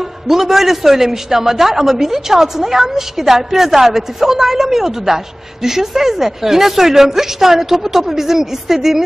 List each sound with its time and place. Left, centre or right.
0.0 s a man's voice: centre